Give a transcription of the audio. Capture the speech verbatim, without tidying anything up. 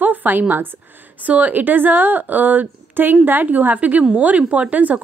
For five marks. So it is a, a thing that you have to give more importance.